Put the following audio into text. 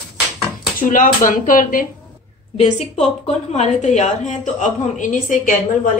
चूल्हा बंद कर दें। बेसिक पॉपकॉर्न हमारे तैयार हैं, तो अब हम इन्हीं से कैरमल वाले।